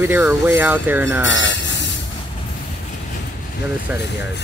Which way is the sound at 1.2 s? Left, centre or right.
Left.